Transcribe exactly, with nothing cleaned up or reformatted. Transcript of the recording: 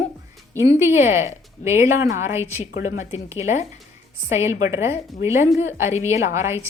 இந்திய வேளாண் ஆராய்ச்சி குழுமத்தின் கீழே செயல்படுற விலங்கு அறிவியல் ஆராய்ச்சி.